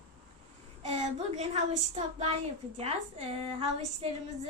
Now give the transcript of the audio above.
Bugün havuç toplar yapacağız. Havuçlarımızı